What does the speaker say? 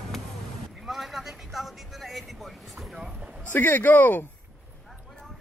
May mga nakikita ko dito na edible. Gusto nyo? Sige, go!